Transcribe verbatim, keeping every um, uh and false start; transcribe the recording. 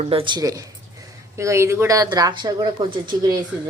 రెండు వచ్చినాయి. ఇక ఇది కూడా ద్రాక్ష కూడా కొంచెం చిగురు వేసింది.